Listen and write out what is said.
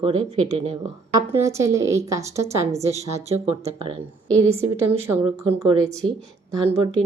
করে ফেটে নেব। আপনারা চাইলে এই কাজটা চামচের সাহায্য করতে পারেন। এই রেসিপিটা আমি সংরক্ষণ করেছি ধানমন্ডি।